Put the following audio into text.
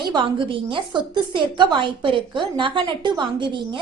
வாங்குவீங்க. சொத்து சேர்க்க வாய்ப்பு இருக்கு. நகை நட்டு வாங்குவீங்க.